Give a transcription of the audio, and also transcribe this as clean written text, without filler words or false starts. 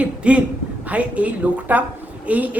দিন ভাই এই লোকটা এই।